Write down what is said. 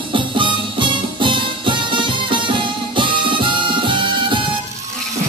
(no speech)